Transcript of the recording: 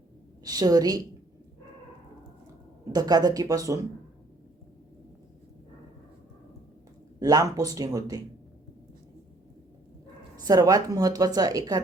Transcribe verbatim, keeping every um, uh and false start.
शहरी धकाधकीपासून लांब पोस्टिंग होते. सर्वात महत्त्वाचा एखादा.